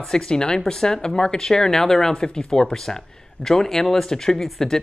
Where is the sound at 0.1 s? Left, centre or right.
Centre.